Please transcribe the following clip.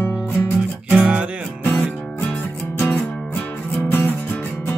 A guiding light.